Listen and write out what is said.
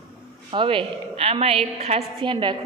હવે આમાં એક ખાસ ધ્યાન રાખવાનું.